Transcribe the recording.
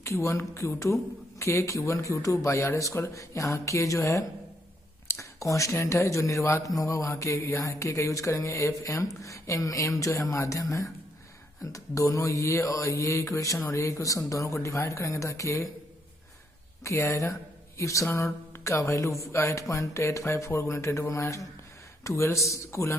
Q1 Q2 K Q1 Q2 by R square। यहाँ के जो है कांस्टेंट है, जो निर्वात में होगा वहाँ के, यहाँ के का यूज करेंगे। F M M M जो है माध्यम है, दोनों ये और ये इक्वेशन और ये इक्वेशन दोनों को डिवाइड करेंगे तो के के आएगा। इप्सिलॉन not का वैल्यू 8.854 गुणे 10 to -12 coulomb.